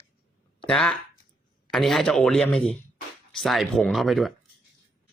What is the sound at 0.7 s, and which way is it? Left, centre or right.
Speech, centre.